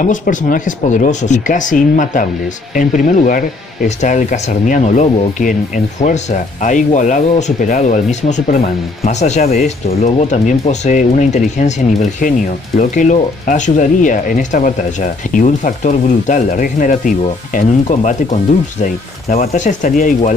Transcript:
Ambos personajes poderosos y casi inmatables. En primer lugar está el kazarmiano Lobo, quien en fuerza ha igualado o superado al mismo Superman. Más allá de esto, Lobo también posee una inteligencia nivel genio, lo que lo ayudaría en esta batalla, y un factor brutal regenerativo. En un combate con Doomsday, la batalla estaría igualada.